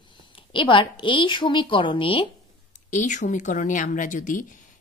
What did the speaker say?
এবার এই সমীকরণে আমরা যদি